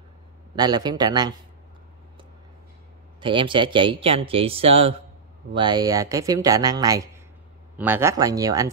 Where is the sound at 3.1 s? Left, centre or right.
Centre.